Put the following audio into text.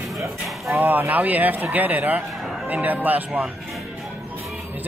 Oh, now you have to get it, huh? In that last one. Is